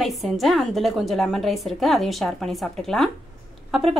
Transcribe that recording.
Rice செஞ்சேன், அதில் கொஞ்சம் லெமன் ரைஸ் இருக்குது, அதையும் ஷேர் பண்ணி சாப்பிட்டுக்கலாம். அப்புறம்.